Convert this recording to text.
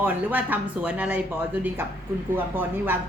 หรือว่าทำสวนอะไรผอสุรินทร์กับคุณครูอมพรนี่วาง